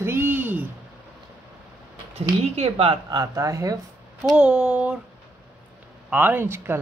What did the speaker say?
3। 3 के बाद आता है 4, ऑरेंज।